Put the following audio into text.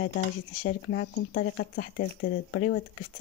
هذا جيت نشارك معكم طريقه تحضير بريوات الكفتة.